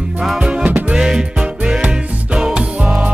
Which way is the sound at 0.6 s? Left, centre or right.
Right.